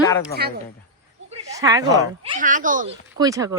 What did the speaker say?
ছাগল। ছাগল। কই ছাগল?